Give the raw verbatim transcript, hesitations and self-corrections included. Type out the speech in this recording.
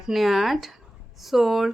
ને આઠ સોળ.